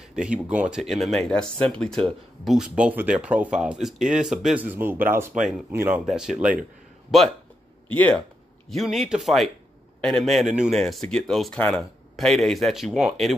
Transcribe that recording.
that he would go into MMA. That's simply to boost both of their profiles. It's a business move, but I'll explain, you know, that shit later. But yeah, you need to fight an Amanda Nunes to get those kind of paydays that you want. And it